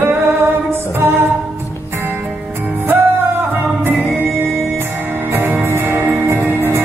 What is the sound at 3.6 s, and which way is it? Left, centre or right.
Music, right.